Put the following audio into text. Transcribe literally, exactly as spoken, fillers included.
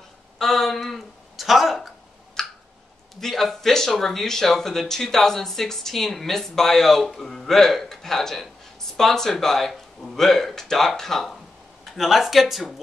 Um, Talk! The official review show for the two thousand sixteen Miss Bio Work pageant, sponsored by work dot com. Now let's get to